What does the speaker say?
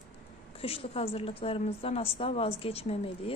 Kışlık hazırlıklarımızdan asla vazgeçmemeliyiz.